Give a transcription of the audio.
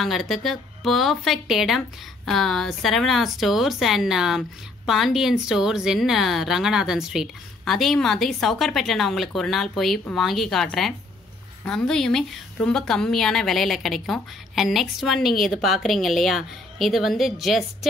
வாங்குறதுக்கு பர்ஃபெக்ட் இடம் Saravana stores and Pandian stores in Ranganathan street. அதே மாதிரி சவுகார்பேட்டில் நான் உங்களுக்கு ஒரு நாள் போய் வாங்கி காட்டுறேன். அங்கேயுமே ரொம்ப கம்மியான விலையில கிடைக்கும். And next one நீங்கள் இது பார்க்குறீங்க இல்லையா, இது வந்து ஜஸ்ட்